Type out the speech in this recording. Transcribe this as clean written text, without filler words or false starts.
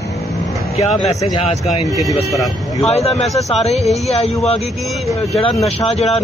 क्या मैसेज है आज का इनके दिवस पर आप युवा? अज्ज दा मैसेज सारें गी यही ऐ युवा गी कि जेह्ड़ा नशा जेह्ड़ा।